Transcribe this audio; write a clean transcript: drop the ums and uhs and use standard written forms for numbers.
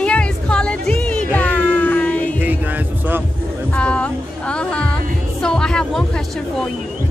Here is Collo D, guys. Hey guys, what's up? So I have one question for you.